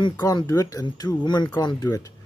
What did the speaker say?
Can't do it and two women can't do it.